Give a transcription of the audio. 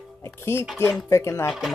I keep getting freaking locked in.